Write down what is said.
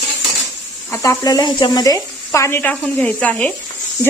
आता आपल्याला ह्याच्यामध्ये पाणी टाकून घ्यायचं आहे.